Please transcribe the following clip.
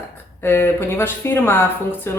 Tak, ponieważ firma funkcjonuje.